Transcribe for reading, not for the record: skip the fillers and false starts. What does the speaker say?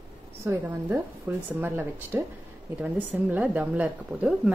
So இதை வந்து full சிம்மரில் வச்சுட்டு இது வந்து சிம்மில் தம்மில் இருக்க போது.